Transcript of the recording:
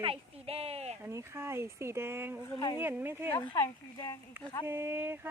ไข่สีแดง อันนี้ไข่สีแดง โอ้โหไม่เห็นไม่เห็น แล้วไข่สีแดงอีก โอเคค่ะ